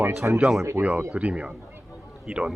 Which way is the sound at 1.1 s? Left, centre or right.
Right.